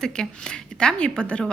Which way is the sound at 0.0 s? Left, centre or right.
Centre.